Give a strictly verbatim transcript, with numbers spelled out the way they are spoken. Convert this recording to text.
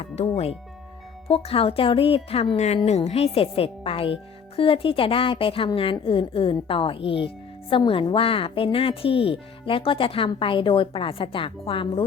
ด้วย พวกเขาจะรีบทำงานหนึ่งให้เสร็จเสร็จไป เพื่อที่จะได้ไปทำงานอื่นๆต่ออีก เสมือนว่าเป็นหน้าที่และก็จะทำไปโดยปราศจากความรู้